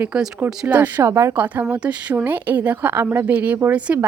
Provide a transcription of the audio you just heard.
Request করছিল। তো সবার কথা মতো শুনে এই দেখো আমরা বেরিয়ে পড়েছি।